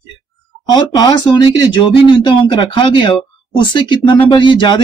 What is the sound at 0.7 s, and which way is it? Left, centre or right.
Speech, centre.